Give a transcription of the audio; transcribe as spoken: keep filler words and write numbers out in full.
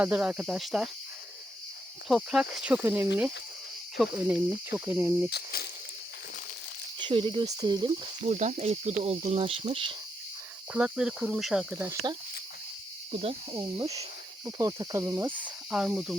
Arkadaşlar. Toprak çok önemli. Çok önemli, çok önemli. Şöyle gösterelim. Buradan evet, bu da olgunlaşmış. Kulakları kurumuş arkadaşlar. Bu da olmuş. Bu portakalımız, armudumuz.